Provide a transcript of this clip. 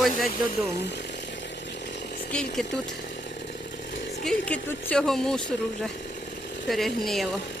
Возять додому. Скільки тут цього мусору вже перегнило.